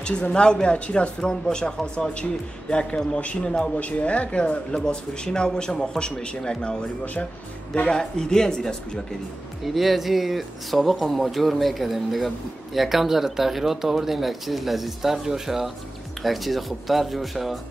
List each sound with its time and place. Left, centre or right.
0.0 s speech: centre
1.3 s speech: centre
9.8 s speech: centre